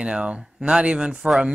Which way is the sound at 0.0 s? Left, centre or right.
Centre.